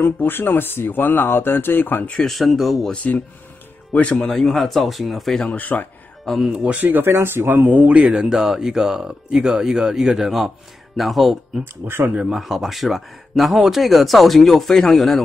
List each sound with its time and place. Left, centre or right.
0.0 s speech: left
2.2 s speech: centre
2.9 s speech: left
4.1 s speech: centre
5.5 s speech: left
6.2 s speech: centre
6.5 s speech: right; by 11.6 s centre
11.6 s speech: right
12.1 s speech: centre
12.4 s speech: centre